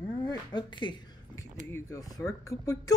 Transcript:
All right, okay. Okay, there you go, sir. Good boy, go.